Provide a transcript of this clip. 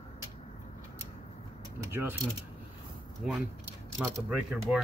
Adjustment one, not the breaker bar.